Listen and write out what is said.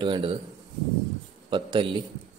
വേണ്ടത് 10 അല്ലി.